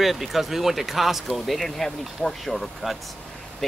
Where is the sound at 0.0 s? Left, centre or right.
Centre.